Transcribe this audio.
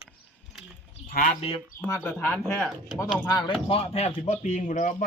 ผาดดีมาตรฐานแท้บ่ต้องพากเลยเคาะแทบสิบ่ตีงอยู่แล้ว